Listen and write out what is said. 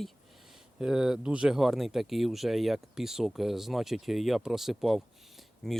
Дуже гарний такий вже, як пісок. Значить, я просипав між.